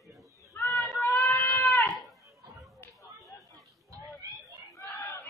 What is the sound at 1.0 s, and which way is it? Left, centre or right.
Goat, left.